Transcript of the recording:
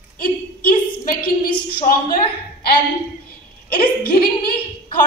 It is making me stronger and it is giving me courage.